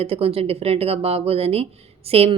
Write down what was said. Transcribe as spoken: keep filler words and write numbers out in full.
అయితే కొంచెం డిఫరెంట్గా బాగోదని సేమ్.